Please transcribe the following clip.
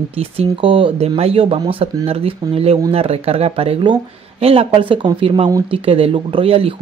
25 de mayo vamos a tener disponible una recarga para el Gloo, en la cual se confirma un ticket de Luck Royale y